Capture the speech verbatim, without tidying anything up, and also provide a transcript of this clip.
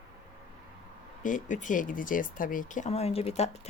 Bir ütüye gideceğiz tabii ki. Ama önce bir